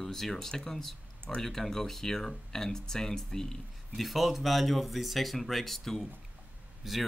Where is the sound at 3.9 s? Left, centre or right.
Centre.